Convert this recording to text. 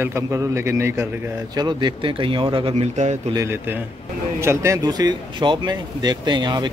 कम करो, लेकिन नहीं कर रहा है। चलो देखते हैं कहीं और अगर मिलता है तो ले लेते हैं। चलते हैं दूसरी शॉप में, देखते हैं यहाँ पे।